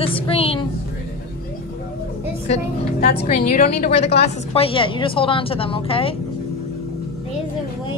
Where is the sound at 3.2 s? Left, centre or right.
Left.